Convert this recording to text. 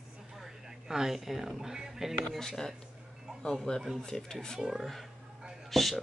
I am editing this at 11:54. So.